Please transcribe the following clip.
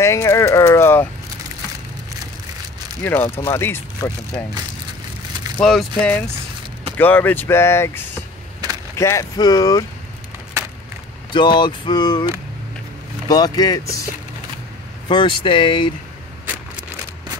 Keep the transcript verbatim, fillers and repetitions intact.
Hanger or uh, you know what I'm talking about, these freaking things. Clothespins, garbage bags, cat food, dog food, buckets, first aid.